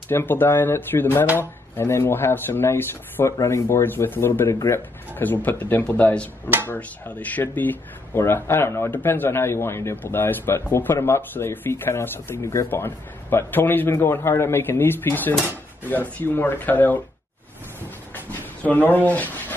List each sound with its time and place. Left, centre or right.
0.1 s speech: left
18.1 s a sound: left
19.0 s speech: left